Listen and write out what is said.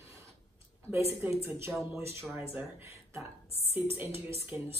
Basically, it's a gel moisturizer that seeps into your skin.